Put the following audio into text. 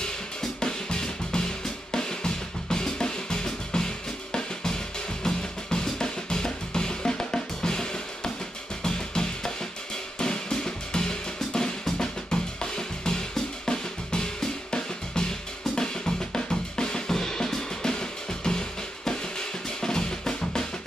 (no speech)